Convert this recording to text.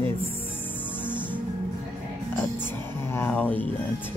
It's Italian.